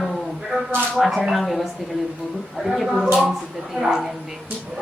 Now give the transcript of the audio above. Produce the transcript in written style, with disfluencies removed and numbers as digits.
ಆಚರಣಾ ವ್ಯವಸ್ಥೆಗಳಿರ್ಬೋದು, ಅದಕ್ಕೆ ಪೂರ್ವಭಾವಿ ಸಿದ್ಧತೆಗಳೇನೇನು ಬೇಕು.